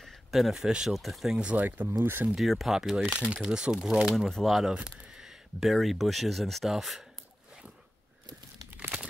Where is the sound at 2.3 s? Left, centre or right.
Centre.